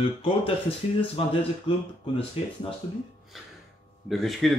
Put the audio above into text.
Een korte geschiedenis van deze club kunnen schetsen, alstublieft? De geschiedenis.